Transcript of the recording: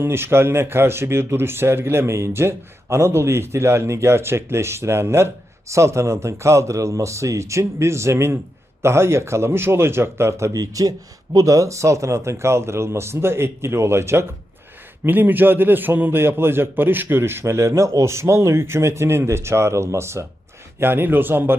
İşgaline karşı bir duruş sergilemeyince Anadolu ihtilalini gerçekleştirenler saltanatın kaldırılması için bir zemin daha yakalamış olacaklar tabii ki. Bu da saltanatın kaldırılmasında etkili olacak. Milli mücadele sonunda yapılacak barış görüşmelerine Osmanlı hükümetinin de çağrılması. Yani Lozan